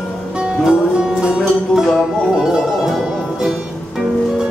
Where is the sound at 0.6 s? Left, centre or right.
Centre.